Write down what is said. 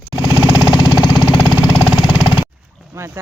มาจ้า